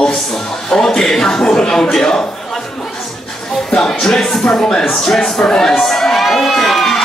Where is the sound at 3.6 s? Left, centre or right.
Centre.